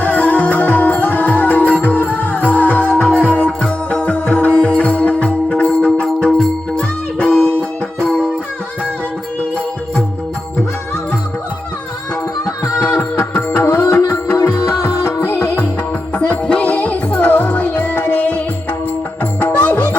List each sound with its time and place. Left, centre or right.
0.0 s music: left
5.5 s music: centre
12.8 s music: left
13.1 s music: left
13.8 s music: left
16.4 s music: left